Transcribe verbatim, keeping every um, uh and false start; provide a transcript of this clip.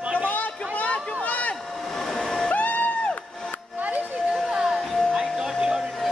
Come on, come on, come on! How did she do that? I taught you how to do it.